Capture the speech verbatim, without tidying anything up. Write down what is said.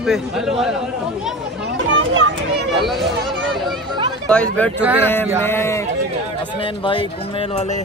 Guys बैठ चुके हैं मैं, हसनैन भाई, कुमेल वाले।